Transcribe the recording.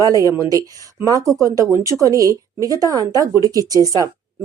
దేవాలయం ఉంది. మాకు కొంత ఉంచుకొని మిగతా అంతా గుడికిచ్చేశాం.